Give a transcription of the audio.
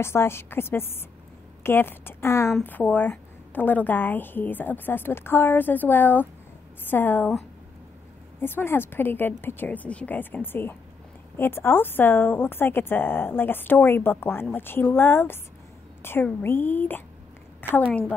Slash Christmas gift for the little guy. He's obsessed with cars as well. So this one has pretty good pictures, as you guys can see. It's also looks like it's a storybook one, which he loves to read coloring books.